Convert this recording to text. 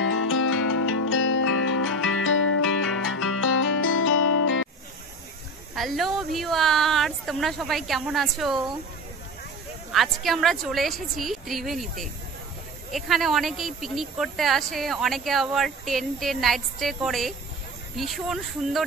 Hello viewers, তোমরা সবাই কেমন আছো? আজকে আমরা চলে এসেছি ত্রিবেণীতে। এখানে অনেকেই পিকনিক করতে আসে, অনেকে আবার টেন্টে নাইট স্টে করে। ভীষণ সুন্দর।